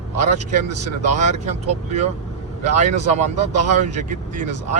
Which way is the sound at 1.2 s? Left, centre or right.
Centre.